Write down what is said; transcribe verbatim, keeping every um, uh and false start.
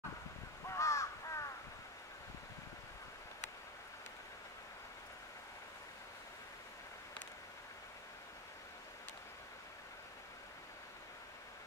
(no speech)